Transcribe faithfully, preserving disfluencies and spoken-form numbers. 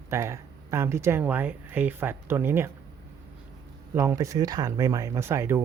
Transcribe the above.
แต่ตามที่แจ้งไว้ไอ้แฟลชตัวนี้เนี่ย ลองไปซื้อถ่านใหม่ๆ มาใส่ดู